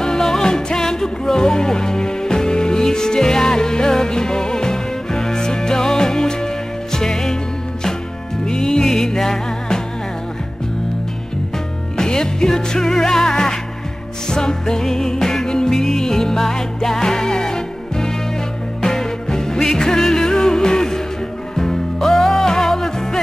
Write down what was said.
Long time to grow. Each day I love you more. So don't change me now. If you try, something in me might die. We could lose all the